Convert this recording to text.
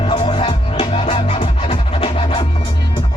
I won't have.